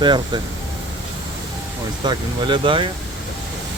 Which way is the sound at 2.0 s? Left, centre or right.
Centre.